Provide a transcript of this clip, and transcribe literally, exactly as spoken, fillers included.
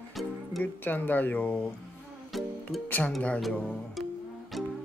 ぶっちゃんだよ。ぶっちゃんだよ。